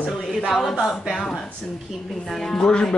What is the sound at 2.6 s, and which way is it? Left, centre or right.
Speech, left.